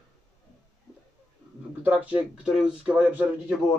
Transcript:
W trakcie której uzyskiwania przerywnikiem było.